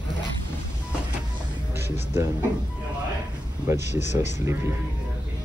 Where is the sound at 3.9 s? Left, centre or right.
Left.